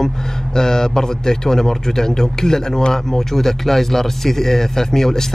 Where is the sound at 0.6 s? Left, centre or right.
Centre.